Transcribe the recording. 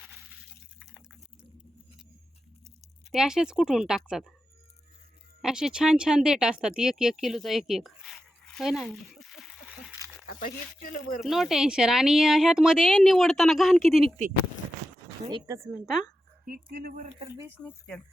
ते असेच कुठून टाकतात. असे छान छान देठ असतात, एक एक किलोचा एक एक, होय ना? आता हेच किलो भर. No tension. आणि ह्यातमध्ये निवडताना घाण किती निघते. एकच मिनिट हा. ही किलो भर तर बेस निघतात.